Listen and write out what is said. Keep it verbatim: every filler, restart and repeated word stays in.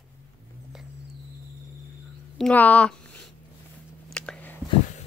Nah.